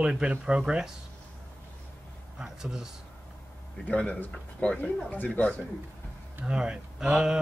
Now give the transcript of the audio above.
Bit of progress. Alright, so there's. You go in there, there's a glowy thing. You can see the glowy thing. Alright.